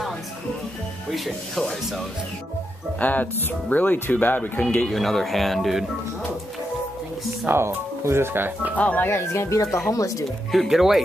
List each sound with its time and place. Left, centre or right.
1.1 s speech: centre
3.0 s speech: left
4.8 s speech: centre
7.4 s speech: right
8.7 s speech: left
9.0 s speech: left
9.8 s speech: left
10.5 s speech: centre